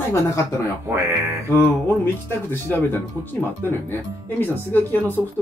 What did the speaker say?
はなかったのよ。うん、俺も行きたくて調べたの、こっちにもあったのよね。エミさん、スガキヤのソフト